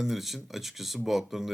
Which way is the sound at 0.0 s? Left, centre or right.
Centre.